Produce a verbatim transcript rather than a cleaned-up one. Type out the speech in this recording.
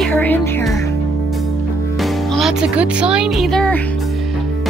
Her in there. Well, that's a good sign either.